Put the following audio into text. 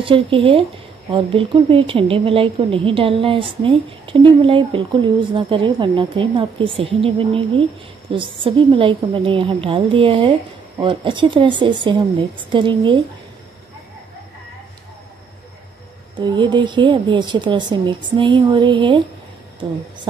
की है और बिल्कुल भी ठंडी मलाई को नहीं डालना है इसमें। ठंडी मलाई बिल्कुल यूज़ ना करें, वरना क्रीम आपकी सही नहीं बनेगी। तो सभी मलाई को मैंने यहाँ डाल दिया है और अच्छी तरह से इसे हम मिक्स करेंगे। तो ये देखिए अभी अच्छी तरह से मिक्स नहीं हो रही है। तो।